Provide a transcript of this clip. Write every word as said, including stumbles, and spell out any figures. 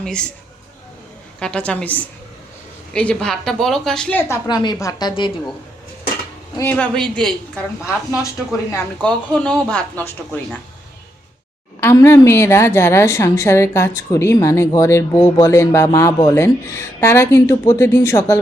চামিচ, কাঁটা চামিচ। এই যে ভাতটা বলক আসলে তারপর আমি এই ভাতটা দিয়ে দিব। আমি এভাবেই দেই, কারণ ভাত নষ্ট করি না, আমি কখনো ভাত নষ্ট করি না। আমরা মেয়েরা যারা সংসারের কাজ করি, মানে ঘরের বউ বলেন বা মা বলেন, তারা কিন্তু প্রতিদিন সকাল।